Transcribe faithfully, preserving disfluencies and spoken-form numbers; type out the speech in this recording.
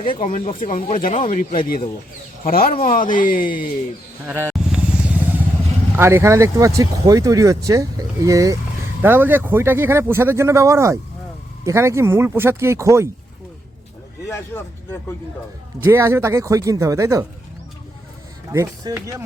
Comment বক্সে comment করে জানাও, আমি রিপ্লাই দিয়ে দেবো। হর হর মহাদেব। আর এখানে দেখতে পাচ্ছি খই তৈরি হচ্ছে। ইয়ে দাদা বলছে, খইটা কি এখানে প্রসাদের জন্য ব্যবহার হয়? এখানে কি মূল প্রসাদ কি এই খই? যে আসবে তাকে খই কিনতে হবে, তাই তো? দেখ।